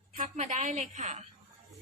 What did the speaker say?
ทักมาได้เลยค่ะ